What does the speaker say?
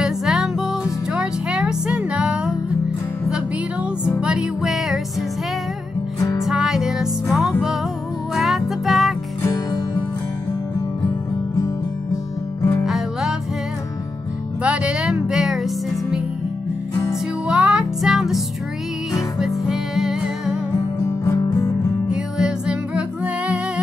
Resembles George Harrison of the Beatles, but he wears his hair tied in a small bow at the back. I love him, but it embarrasses me to walk down the street with him. He lives in Brooklyn.